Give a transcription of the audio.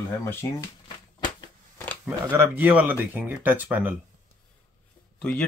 है मशीन में। अगर आप ये वाला देखेंगे टच पैनल, तो ये